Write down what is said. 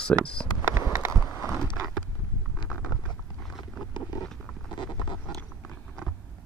Vocês.